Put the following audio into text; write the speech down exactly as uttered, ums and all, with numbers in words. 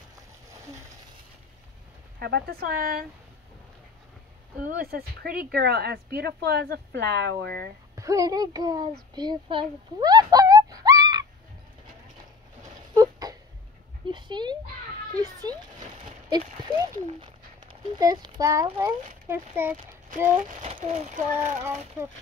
How about this one? Ooh, it says pretty girl, as beautiful as a flower. Pretty girl, as beautiful as a flower. Look. You see? You see? It's pretty. This flower, it says beautiful girl as a